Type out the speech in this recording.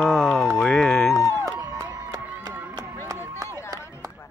Win.